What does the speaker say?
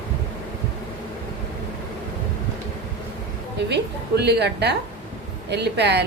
ఇవి ఉల్లిగడ్డ, ఎల్లిపాయలు.